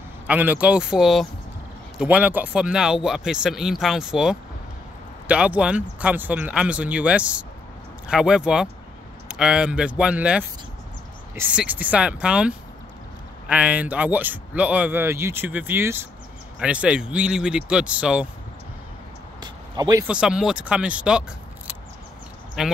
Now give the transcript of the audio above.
I'm gonna go for the one I got from now, what I paid £17 for. The other one comes from Amazon US. However, there's one left. It's 60 something pound. And I watched a lot of YouTube reviews, and it said it's really, really good. So I wait for some more to come in stock. And